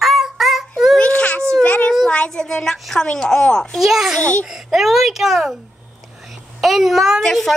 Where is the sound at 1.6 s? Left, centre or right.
Left.